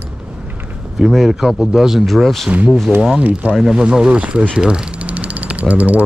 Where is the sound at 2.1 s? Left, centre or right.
Centre.